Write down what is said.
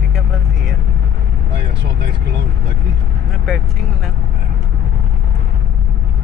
Fica vazia. Aí é só 10 quilômetros daqui? Não é pertinho, né? É.